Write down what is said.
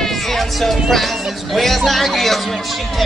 Surprises, where's like years when she.